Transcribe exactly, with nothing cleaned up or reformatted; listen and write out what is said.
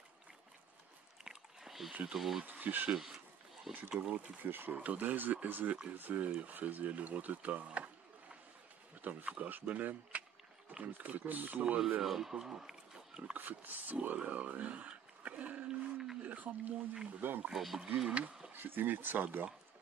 יכול להיות שהיא תבוא ותתיישב. יכול להיות שהיא תבוא ותתיישב. אתה יודע איזה, איזה, איזה יפה זה יהיה לראות את, ה... את המפגש ביניהם? הם יקפצו עליה, הם יקפצו עליה. כן, זה חמודי. אתה יודע, הם כבר בגיל שאם היא צדה,